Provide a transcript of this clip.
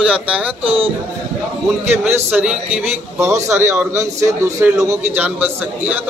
जाता है तो उनके मृत शरीर की भी बहुत सारे ऑर्गन से दूसरे लोगों की जान बच सकती है। तो।